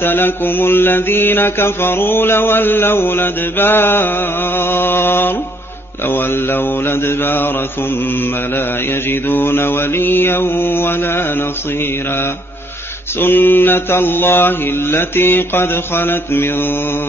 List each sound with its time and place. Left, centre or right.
0.0 s mantra: left
9.1 s mantra: left
13.2 s mantra: left